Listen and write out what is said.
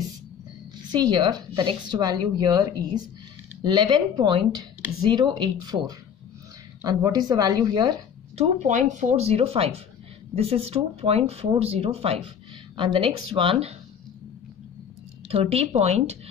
See here, the next value here is 11.084. And what is the value here? 2.405. This is 2.405. And the next one, 30.